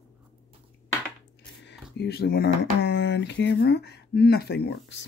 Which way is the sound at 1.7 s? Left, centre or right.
Left.